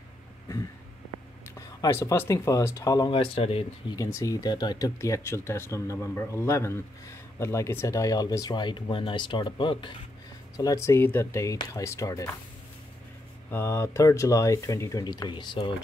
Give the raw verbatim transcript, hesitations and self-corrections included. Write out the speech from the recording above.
All right, so first thing first, how long I studied. You can see that I took the actual test on November eleventh, but like I said, I always write when I start a book. So let's see the date I started. Uh, third July twenty twenty-three. So